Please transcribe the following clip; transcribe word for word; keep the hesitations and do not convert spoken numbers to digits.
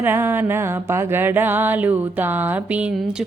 పగడాలు తాపించు.